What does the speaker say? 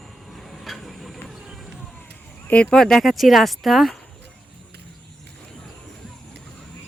এরপর দেখাচ্ছি রাস্তা।